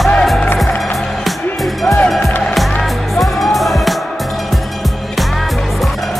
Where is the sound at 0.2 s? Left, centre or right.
Centre.